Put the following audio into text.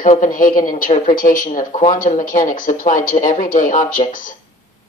Copenhagen interpretation of quantum mechanics applied to everyday objects.